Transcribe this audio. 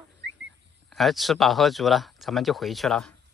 哎，吃饱喝足了，咱们就回去了。